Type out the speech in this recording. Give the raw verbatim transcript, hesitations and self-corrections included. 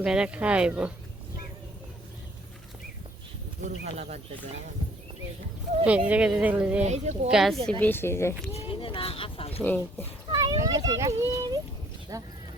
বেড়া খাইব। এই জায়গাতে দেখলো যে গাছ বেশি যায়। এই যে।